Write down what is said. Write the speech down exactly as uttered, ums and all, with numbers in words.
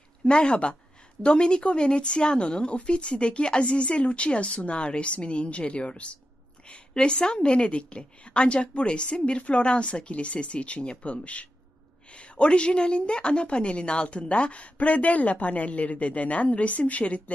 Merhaba, Domenico Veneziano'nun Uffizi'deki Azize Lucia Sunağı resmini inceliyoruz. Ressam Venedikli, ancak bu resim bir Floransa kilisesi için yapılmış. Orijinalinde ana panelin altında predella panelleri de denen resim şeritleri.